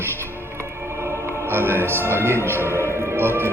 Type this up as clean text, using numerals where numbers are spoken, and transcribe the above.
Ale z pamięcią o tym,